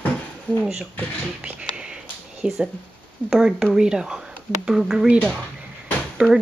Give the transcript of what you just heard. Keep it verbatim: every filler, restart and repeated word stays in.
He's a good baby. He's a bird burrito. Burrito. Bird.